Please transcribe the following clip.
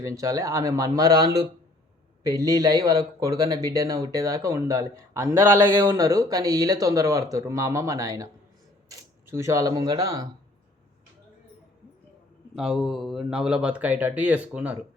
పెంచాలి. ఆమె మన్మరాళ్ళు పెళ్ళిళ్ళయి వాళ్ళకు కొడుకన్న బిడ్డన్న పుట్టేదాకా ఉండాలి. అందరు అలాగే ఉన్నారు, కానీ వీళ్ళే తొందర పడుతుర్రు. మా అమ్మ మా నాయన చూసే వాళ్ళ ముంగట నవ్వుల బతుకు అయ్యేటట్టు చేసుకున్నారు.